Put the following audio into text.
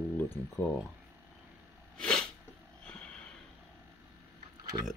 Looking car. But